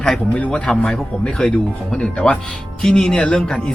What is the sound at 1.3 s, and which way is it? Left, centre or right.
Speech, left.